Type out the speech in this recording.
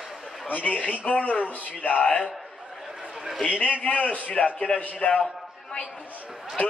Il est rigolo celui-là, hein? Et il est vieux celui-là. Quel âge il a? 2 mois et demi. 2